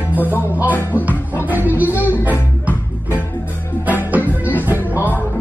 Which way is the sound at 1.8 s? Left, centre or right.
Right.